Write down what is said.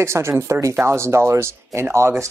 $630,000 in August.